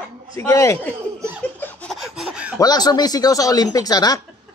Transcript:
Sige. Walang sumisigaw sa Olympics, anak.